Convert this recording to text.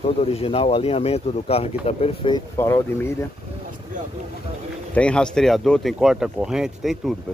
Todo original, o alinhamento do carro aqui tá perfeito, farol de milha. Tem rastreador, tem corta-corrente, tem tudo, pessoal.